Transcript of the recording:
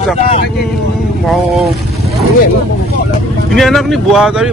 Mau. Ini enak nih buah tadi.